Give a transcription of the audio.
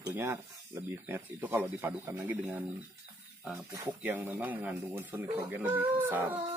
Tentunya lebih match itu kalau dipadukan lagi dengan pupuk yang memang mengandung unsur nitrogen lebih besar.